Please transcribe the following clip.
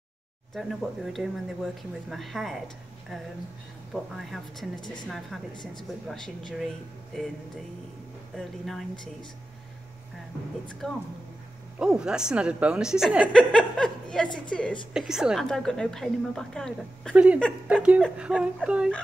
Don't know what they were doing when they were working with my head, but I have tinnitus and I've had it since a whiplash injury in the early 90s. It's gone. Oh, that's an added bonus, isn't it? Yes, it is. Excellent. And I've got no pain in my back either. Brilliant. Thank you. All right, bye.